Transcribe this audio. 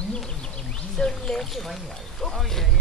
So lekker.